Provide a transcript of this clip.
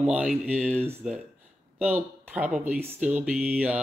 Line is that they'll probably still be